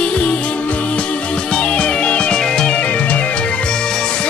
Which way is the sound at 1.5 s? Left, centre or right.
Left.